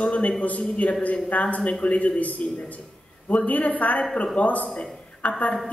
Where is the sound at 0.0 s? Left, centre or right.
Left.